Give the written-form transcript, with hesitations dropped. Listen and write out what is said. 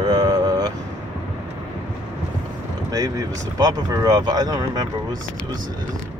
Maybe it was the Bobover Rav. I don't remember. It was.